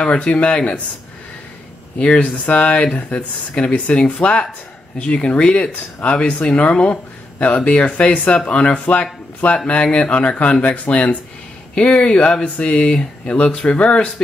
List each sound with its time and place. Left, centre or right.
0.0 s speech: left
2.0 s speech: left